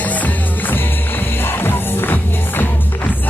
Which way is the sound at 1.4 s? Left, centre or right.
Left.